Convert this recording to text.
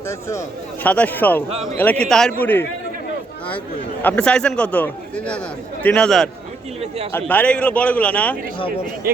2700। এলা কি তাহিরপুরি? আপনি চাইছেন কত? 3000। আর বাইরে এগুলো বড়গুলো না?